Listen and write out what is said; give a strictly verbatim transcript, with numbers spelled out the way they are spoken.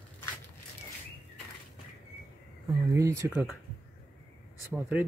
Вон, видите, как смотреть.